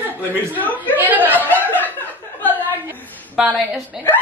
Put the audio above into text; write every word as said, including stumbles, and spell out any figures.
Let me just. Annabelle. Balash.